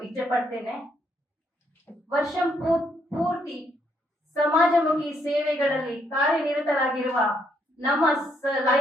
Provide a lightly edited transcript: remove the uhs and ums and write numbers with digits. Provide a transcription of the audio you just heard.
ಇಚ್ಛೆ ಪಡ್ತೇನೆ. ವರ್ಷ ಪೂರ್ತಿ ಸಮಾಜಮುಖಿ ಸೇವೆಗಳಲ್ಲಿ ಕಾರ್ಯನಿರತರಾಗಿರುವ ನಮ್ಮ.